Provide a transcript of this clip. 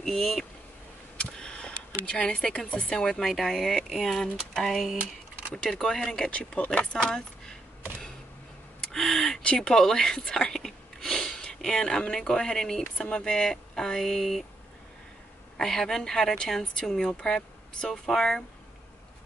Eat. I'm trying to stay consistent with my diet, and I did go ahead and get chipotle sauce. Chipotle, sorry. And I'm gonna go ahead and eat some of it. I haven't had a chance to meal prep so far.